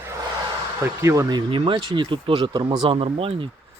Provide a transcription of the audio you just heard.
Такі вони і в Німеччині. Тут теж тормоза нормальні.